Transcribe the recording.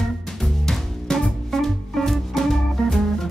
(no speech)